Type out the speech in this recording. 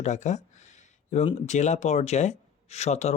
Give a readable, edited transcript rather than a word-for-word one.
টাকা এবং জেলা পর্যায়ে 17।